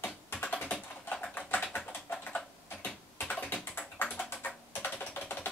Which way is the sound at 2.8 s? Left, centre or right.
Left.